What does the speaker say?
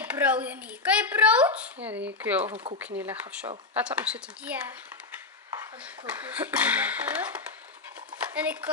Brood niet. Kan je brood? Ja, die kun je of een koekje neerleggen of zo. Laat dat maar zitten. Ja. Een koekje neerleggen. En ik kan.